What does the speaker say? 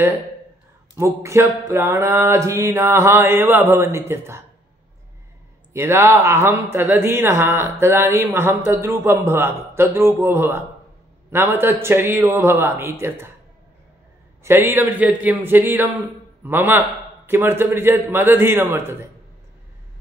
मुख्यप्राणाधीनाः एव अभवन् इत्यर्थः। यदा अहं तदधीनः तदानीम् अहं तद्रूपं भवामि, तद्रूपो भवामि, नाम तच्छरीरो भवामि इत्यर्थः। शरीरमिति चेत् किं? शरीरं मम, किमर्थमिति चेत् मदधीनं वर्तते।